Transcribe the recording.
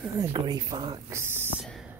Gray fox.